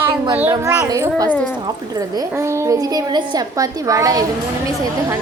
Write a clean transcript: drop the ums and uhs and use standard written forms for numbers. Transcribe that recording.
பண்ணுறோமோ இல்லையோ, ஃபஸ்ட்டு சாப்பிட்றது. வெஜிடபிள், சப்பாத்தி, வடை இது மூணுமே சேர்த்து.